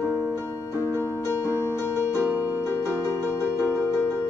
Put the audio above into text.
(no speech)